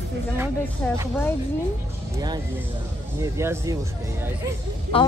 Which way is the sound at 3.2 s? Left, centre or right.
Centre.